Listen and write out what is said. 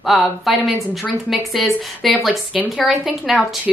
vitamins and drink mixes. They have like skincare, I think, now too.